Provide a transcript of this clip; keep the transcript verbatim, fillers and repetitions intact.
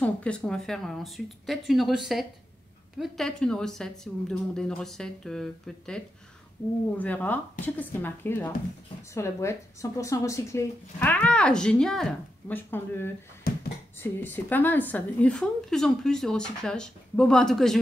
Qu'est-ce qu'on va faire ensuite? Peut-être une recette. Peut-être une recette, si vous me demandez une recette, euh, peut-être. Ou on verra. Tiens, qu'est-ce qui est marqué là, sur la boîte? cent pour cent recyclé. Ah, génial! Moi, je prends de... C'est pas mal, ça. Ils font de plus en plus de recyclage. Bon, bah, en tout cas, je vais